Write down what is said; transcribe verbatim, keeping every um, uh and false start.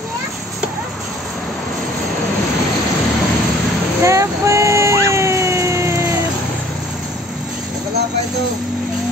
Kepet. Kenapa itu?